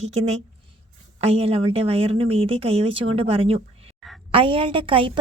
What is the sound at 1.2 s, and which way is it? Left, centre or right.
A woman's voice, right.